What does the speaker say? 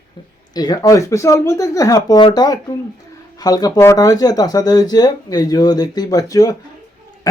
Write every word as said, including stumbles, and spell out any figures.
এখানে ও স্পেশাল বলতে একটা, হ্যাঁ, পরোটা, একটু হালকা পরোটা হয়েছে, তার সাথে হয়েছে এই যে দেখতেই পাচ্ছ।